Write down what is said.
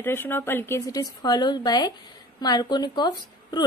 Of alkanes, it is followed by Markovnikov's rule.